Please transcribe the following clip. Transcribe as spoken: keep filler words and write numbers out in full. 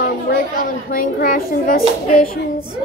Um, work on plane crash investigations.